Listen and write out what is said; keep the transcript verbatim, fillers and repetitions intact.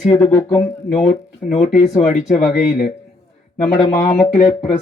രസീത് ബുക്കും നോട്ട് നോട്ടീസും അടിച്ച വകയിൽ നമ്മുടെ മാമുക്കിലെ പ്രസ്.